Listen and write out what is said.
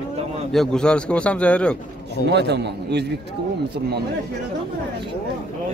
Ya gusarskiy bo'lsam zarar yo'q. Shuni aytaman. O'zbekniki bu, musulmonniki.